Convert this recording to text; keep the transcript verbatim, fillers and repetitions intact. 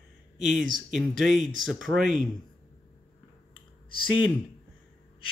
is indeed supreme. Sin.